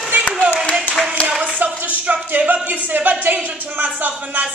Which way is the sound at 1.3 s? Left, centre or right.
Right.